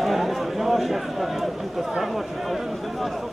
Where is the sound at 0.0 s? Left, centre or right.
Centre.